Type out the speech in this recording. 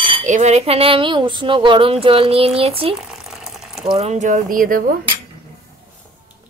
এবার এখানে আমি উষ্ণ গরম জল নিয়ে নিয়েছি, গরম জল দিয়ে দেব।